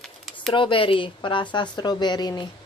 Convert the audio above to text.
Strawberry, perasa strawberry nih.